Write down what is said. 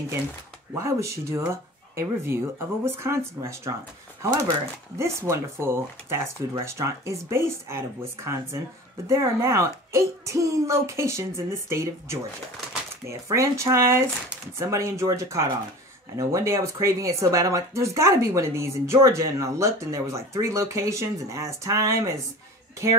Thinking, why would she do a review of a Wisconsin restaurant? However, this wonderful fast food restaurant is based out of Wisconsin, but there are now 18 locations in the state of Georgia. They have franchised, and somebody in Georgia caught on. I know one day I was craving it so bad, I'm like, there's got to be one of these in Georgia. And I looked, and there was like 3 locations, and as time has carried